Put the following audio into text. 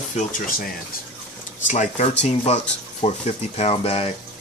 Filter sand. It's like 13 bucks for a 50-pound bag.